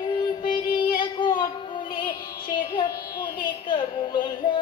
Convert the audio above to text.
பெரிய கோட்புலி சிறப்புலி கருளும்.